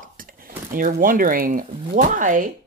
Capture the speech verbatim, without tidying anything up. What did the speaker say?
And you're wondering why.